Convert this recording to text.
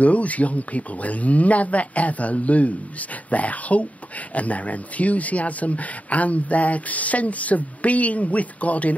Those young people will never ever lose their hope and their enthusiasm and their sense of being with God in.